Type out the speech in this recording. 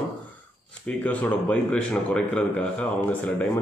ஸ்பீக்கர்ஸோட வைப்ரேஷனை குறைக்கிறதுக்காக அவங்க சில டைமென்ஷன்.